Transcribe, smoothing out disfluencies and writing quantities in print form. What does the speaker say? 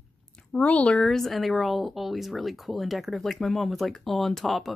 rollers, and they were all always really cool and decorative. Like my mom was like on top of